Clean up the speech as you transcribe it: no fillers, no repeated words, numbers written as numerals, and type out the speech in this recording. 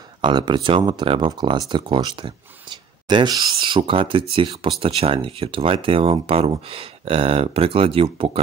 Але при цьому треба вкласти кошти. Де ж шукати цих постачальників? Давайте я вам пару прикладів покажу.